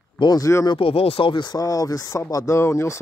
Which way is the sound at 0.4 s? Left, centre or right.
Left.